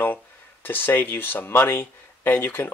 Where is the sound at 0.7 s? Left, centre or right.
Left.